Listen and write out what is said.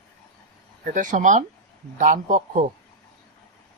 এটা সমান ডান পক্ষ।